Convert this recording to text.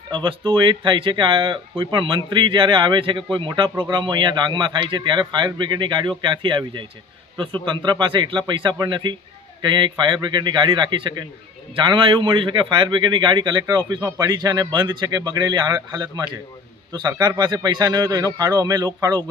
વસ્તુ એ જ થાય છે કે આ કોઈ પણ મંત્રી જ્યારે આવે છે કે કોઈ મોટા પ્રોગ્રામો અહીંયા ડાંગમાં થાય છે ત્યારે ફાયર બ્રિગેડની ગાડીઓ ક્યાંથી આવી જાય છે? તો શું તંત્ર પાસે એટલા પૈસા પણ નથી કે અહીંયા એક ફાયર બ્રિગેડની ગાડી રાખી શકે? જાણવા એવું મળ્યું છે કે ફાયર બ્રિગેડની ગાડી કલેક્ટર ઓફિસમાં પડી છે અને બંધ છે કે બગડેલી હાલતમાં છે. તો સરકાર પાસે પૈસા નહીં હોય તો એનો ફાળો અમે લોકફાળો.